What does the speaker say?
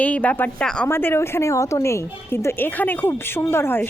এই ব্যাপারটা আমাদের ওইখানে অত নেই, কিন্তু এখানে খুব সুন্দর হয়।